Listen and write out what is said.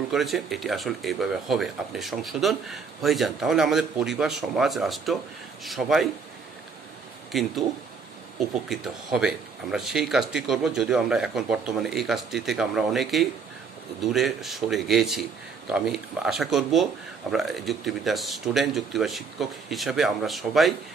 করেছেন, এটি আসলে এইভাবে হবে, আপনি সংশোধন হয়ে যান, তাহলে আমাদের পরিবার, সমাজ, রাষ্ট্র সবাই কিন্তু উপকৃত হবে। আমরা সেই কাজটি করব, যদিও আমরা এখন বর্তমানে এই কাজটি থেকে আমরা অনেকেই দূরে সরে গিয়েছি। তো আমি আশা করব আমরা যুক্তিবিদ্যার স্টুডেন্ট, যুক্তিবিদ্যার শিক্ষক হিসাবে আমরা সবাই।